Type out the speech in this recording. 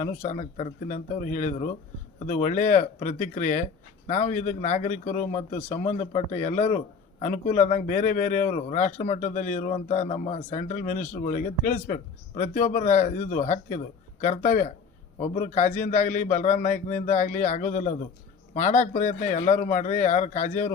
ಅನುಷ್ಠಾನಕ್ಕೆ ತರ್ತೀನಿ ಅಂತ ಅವ್ರು ಹೇಳಿದರು. ಅದು ಒಳ್ಳೆಯ ಪ್ರತಿಕ್ರಿಯೆ. ನಾವು ಇದಕ್ಕೆ ನಾಗರಿಕರು ಮತ್ತು ಸಂಬಂಧಪಟ್ಟ ಎಲ್ಲರೂ ಅನುಕೂಲ ಆದಂಗೆ ಬೇರೆ ಬೇರೆಯವರು ರಾಷ್ಟ್ರ ಮಟ್ಟದಲ್ಲಿ ಇರುವಂಥ ನಮ್ಮ ಸೆಂಟ್ರಲ್ ಮಿನಿಸ್ಟ್ರುಗಳಿಗೆ ತಿಳಿಸ್ಬೇಕು. ಪ್ರತಿಯೊಬ್ಬರ ಇದು ಹಕ್ಕಿದು, ಕರ್ತವ್ಯ. ಒಬ್ಬರು ಕಾಜಿಯಿಂದಾಗಲಿ, ಬಲರಾಮ್ ನಾಯ್ಕನಿಂದ ಆಗಲಿ ಆಗೋದಿಲ್ಲ. ಅದು ಮಾಡೋಕೆ ಪ್ರಯತ್ನ ಎಲ್ಲರೂ ಮಾಡಿರಿ. ಯಾರು ಕಾಜಿಯವರು.